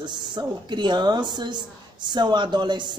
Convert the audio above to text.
São crianças, são adolescentes.